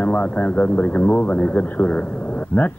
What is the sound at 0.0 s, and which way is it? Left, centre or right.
A man's voice, left.